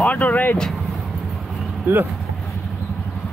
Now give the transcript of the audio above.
Auto ride. लु।